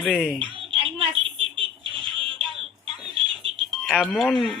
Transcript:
রে। এমন।